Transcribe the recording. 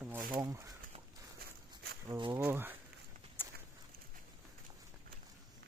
Ngolong. Oh.